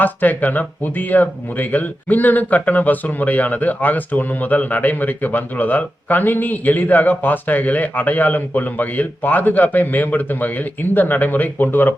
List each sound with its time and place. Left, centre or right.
0.0 s speech: left